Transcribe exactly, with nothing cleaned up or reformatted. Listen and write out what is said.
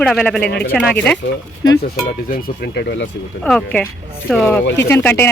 ಕೂಡ ಅವೈಲೇಬಲ್ ಇದೆ ನೋಡಿ, ಚೆನ್ನಾಗಿದೆ. ಬಾಕ್ಸಸ್ ಎಲ್ಲ ಡಿಸೈನ್ಸ್, ಪ್ರಿಂಟೆಡ್ ಎಲ್ಲ ಸಿಗುತ್ತೆ. Okay, so kitchen container.